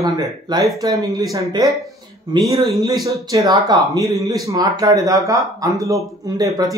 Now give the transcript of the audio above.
Life time English అంటే మీరు English వచ్చేదాకా, మీరు ఇంగ్లీష్ మాట్లాడేదాకా అందులో ఉండే ప్రతి